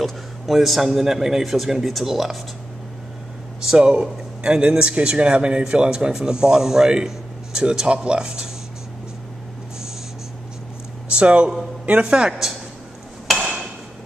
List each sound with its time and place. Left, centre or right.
0.0 s a man's voice: centre
3.6 s speech: centre
11.1 s speech: right
12.3 s speech: centre